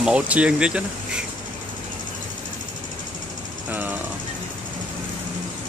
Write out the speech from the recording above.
ម៉ូតជាងតិចណា។ អឺ។